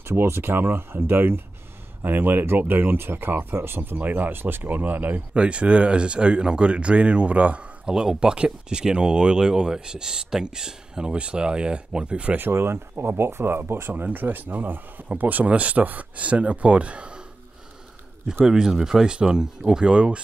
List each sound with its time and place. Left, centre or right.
0.0 s speech: right
2.0 s speech: right
4.0 s speech: right
4.6 s speech: right
5.3 s speech: right
7.9 s speech: centre
11.1 s speech: right
12.4 s speech: right
14.0 s speech: right
18.4 s speech: centre